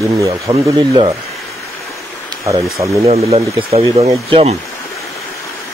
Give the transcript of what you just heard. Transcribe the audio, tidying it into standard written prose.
Inni alhamdulillah. Hara mi salmini on, mi landike so tawii ɗon e jam.